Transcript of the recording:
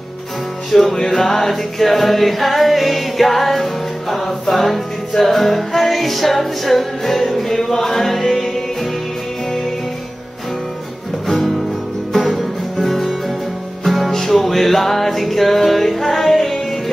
ช่วงเวลาที่เคยให้กันภาพฝันที่เธอให้ฉันฉันลืมไม่ไหว ช่วงเวลาที่เคยให้